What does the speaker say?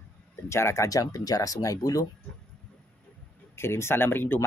Penjara Kajang, Penjara Sungai Buloh. Kirim salam rindu.